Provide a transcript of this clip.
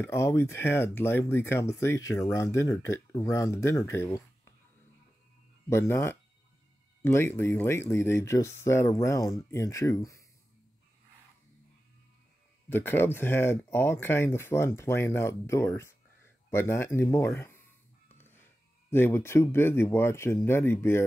Always had lively conversation around the dinner table. But not lately. Lately, they just sat around and chewed. The cubs had all kinds of fun playing outdoors, but not anymore. They were too busy watching Nutty Bear.